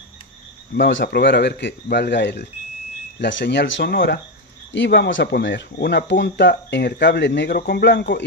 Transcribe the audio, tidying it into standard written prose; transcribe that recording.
Vamos a probar a ver que valga la señal sonora. Y vamos a poner una punta en el cable negro con blanco.